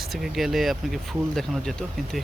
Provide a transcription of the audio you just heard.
থেকে গেলে আপনাকে ফুল দেখানো যেত, কিন্তু।